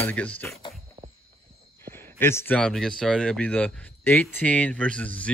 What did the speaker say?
To get started. It's time to get started. It'll be the 18 versus